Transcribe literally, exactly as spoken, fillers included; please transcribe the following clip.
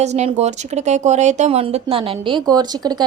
నేను గోరుచిక్కుడుకాయ కూర అయితే వండుతున్నానండి. గోరుచిక్కుడుకాయ.